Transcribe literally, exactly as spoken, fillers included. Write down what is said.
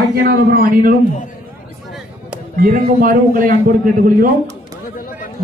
பாக்கியநாதபுரம் அணியினரும் இறங்குமாறு உங்களை அன்போடு கேட்டுக்கொள்கிறோம்.